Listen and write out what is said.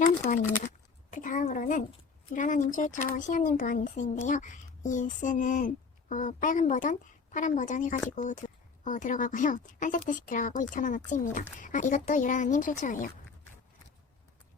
이런 도안입니다. 그 다음으로는 유라나님 출처 시연님 도안 인스인데요. 이 인스는 빨간 버전, 파란 버전 해가지고 들어가고요. 한 세트씩 들어가고 2,000원어치입니다. 아, 이것도 유라나님 출처예요.